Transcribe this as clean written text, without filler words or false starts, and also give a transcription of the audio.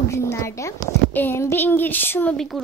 Günlerde bir İngiliz şunu bir grup.